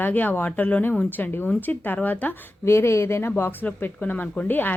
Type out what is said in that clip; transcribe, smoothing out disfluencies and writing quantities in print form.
అలాగే ఆ వాటర్లోనే ఉంచండి. ఉంచి తర్వాత వేరే ఏదైనా బాక్స్లోకి పెట్టుకున్నాం అనుకోండి.